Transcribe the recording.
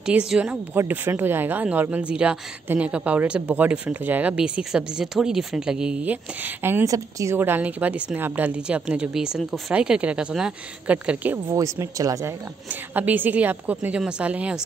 Test जो है ना बहुत डिफरेंट हो जाएगा। नॉर्मल ज़ीरा धनिया का पाउडर से बहुत डिफरेंट हो जाएगा, बेसिक सब्ज़ी से थोड़ी डिफरेंट लगेगी ये। एंड इन सब चीज़ों को डालने के बाद इसमें आप डाल दीजिए अपने जो बेसन को फ्राई करके रखा था ना कट करके, वो इसमें चला जाएगा। अब बेसिकली आपको अपने जो मसाले हैं।